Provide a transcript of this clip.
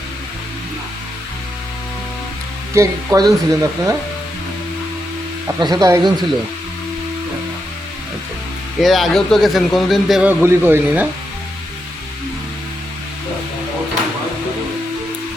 কে কয়জন ছিলেন আপনারা? আপনার সাথে আরেকজন ছিল? আচ্ছা। এর আগেও তো গেছেন, কোনোদিন তো এবার গুলি করেনি না?